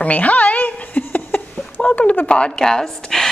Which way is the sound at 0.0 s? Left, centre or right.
Left.